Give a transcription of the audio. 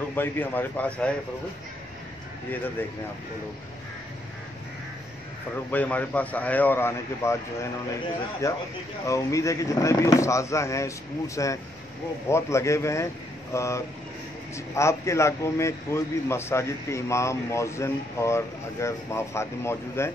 फ़ारूक भाई भी हमारे पास आए। फ़ारूक भाई ये इधर देख रहे हैं आपको लोग। फ़ारूक भाई हमारे पास आए और आने के बाद जो है इन्होंने विज़िट किया। उम्मीद है कि जितने भी उस्ताज़ा हैं, स्कूल्स हैं, वो बहुत लगे हुए हैं। आपके इलाकों में कोई भी मसाजिद के इमाम, मुअज़्ज़िन और अगर वहाँ ख़ादिम मौजूद हैं।